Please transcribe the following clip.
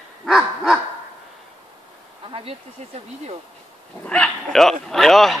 Aha, wird das jetzt ein Video? Ja, ja.